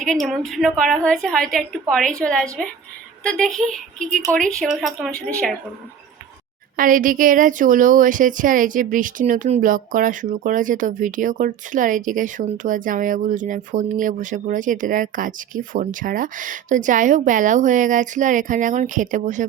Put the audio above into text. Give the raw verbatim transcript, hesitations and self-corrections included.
নিমন্ত্রণ করা হয়েছে, হয়তো একটু পরেই চলে আসবে। তো দেখি কি কি করি, সেগুলো সব তোমার সাথে শেয়ার করবো। আর এদিকে এরা চলেও এসেছে। আর এই যে বৃষ্টি নতুন ব্লগ করা শুরু করেছে, তো ভিডিও করছিল। আর এদিকে সন্তু আর জামাইবাবু দুজনে ফোন নিয়ে বসে পড়েছে, এদের আর কাজ কি ফোন ছাড়া। তো যাই হোক, বেলাও হয়ে গেছিলো। আর এখানে এখন খেতে বসে।